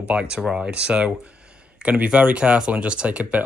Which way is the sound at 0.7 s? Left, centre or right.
Right.